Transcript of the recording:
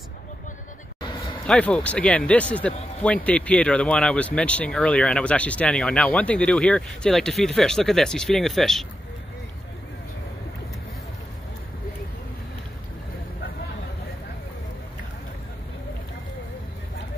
Hi folks, again, this is the Puente Piedra, the one I was mentioning earlier and I was actually standing on. Now, one thing they do here is they like to feed the fish. Look at this, he's feeding the fish.